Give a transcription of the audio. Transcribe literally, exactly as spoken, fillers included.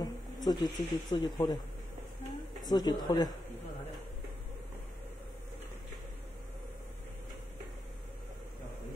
自己自己自己脱掉，自己脱掉。